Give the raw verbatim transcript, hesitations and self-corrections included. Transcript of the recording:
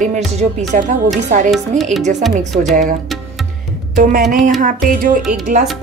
मिर्च जो पीसा था वो भी सारे इसमें एक जैसा मिक्स हो जाएगा। तो मैंने यहाँ पे जो एक गिलास।